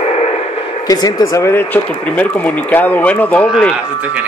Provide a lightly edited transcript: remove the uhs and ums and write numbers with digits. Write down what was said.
¿Qué sientes haber hecho tu primer comunicado? Bueno, doble. Ah,